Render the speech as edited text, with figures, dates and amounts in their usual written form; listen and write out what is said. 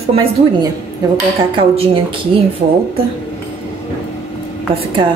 Ficou mais durinha. Eu vou colocar a caldinha aqui em volta pra ficar.